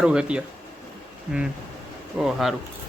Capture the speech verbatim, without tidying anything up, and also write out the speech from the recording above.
સારું અત્યારે. હમ તો સારું.